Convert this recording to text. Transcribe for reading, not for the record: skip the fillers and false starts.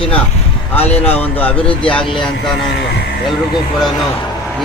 ಹಾಲಿನ ಒಂದು ಅಭಿವೃದ್ಧಿ ಆಗಲಿ ಅಂತ ನಾನು ಎಲ್ರಿಗೂ ಕೂಡ.